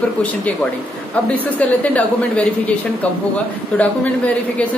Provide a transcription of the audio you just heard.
Question के according. अब discuss कर लेते हैं डॉक्यूमेंट वेरिफिकेशन कब होगा। तो डॉक्यूमेंट वेरिफिकेशन